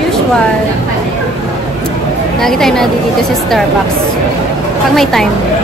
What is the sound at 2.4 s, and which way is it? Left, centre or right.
A woman's voice, centre.